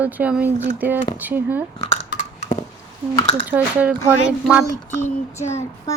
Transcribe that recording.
বলছে আমি জিতে যাচ্ছি। হ্যাঁ, তো 6 4 ঘরে। 1 2 3 4।